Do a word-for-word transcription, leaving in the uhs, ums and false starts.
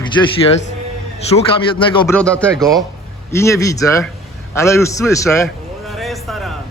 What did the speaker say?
Gdzieś jest. Szukam jednego brodatego i nie widzę, ale już słyszę. Restaurant.